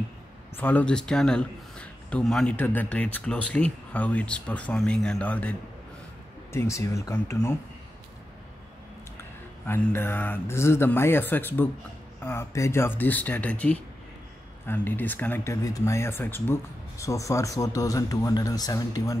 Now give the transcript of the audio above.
Follow this channel to monitor the trades closely, how it's performing and all the things you will come to know. And this is the Myfxbook page of this strategy, and it is connected with Myfxbook. So far 4,271